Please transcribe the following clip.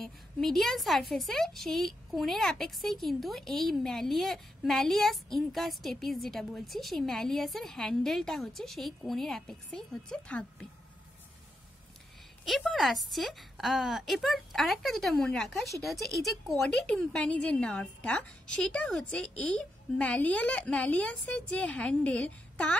Medial সারফেসে সেই কোণের অ্যাপেক্সেই কিন্তু এই malleus incus stapes যেটা বলছি, সেই ম্যালিয়াসের হ্যান্ডেলটা হচ্ছে সেই কোণের অ্যাপেক্সেই হচ্ছে থাকবে। এরপর আসছে, এরপর আরেকটা যেটা মনে রাখা সেটা হচ্ছে এই যে কডি টিম্প্যানি যে নার্ভটা, সেটা হচ্ছে এই ম্যালিয়াসের যে হ্যান্ডেল তার।